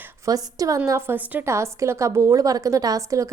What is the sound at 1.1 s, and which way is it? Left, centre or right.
Speech, right.